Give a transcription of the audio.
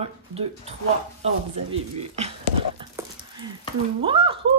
1, 2, 3. Oh, vous avez vu. Wouhou!